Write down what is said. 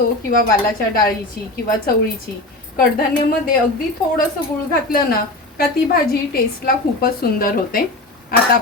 किंवा वालाच्या डाळीची किंवा चवळीची. कडधान्यामध्ये अगदी थोडंसं गूळ घातलं ना का ती भाजी टेस्टला खूपच सुंदर होते. आता.